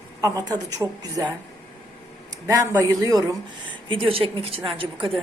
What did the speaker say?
Ama tadı çok güzel. Ben bayılıyorum. Video çekmek için anca bu kadar.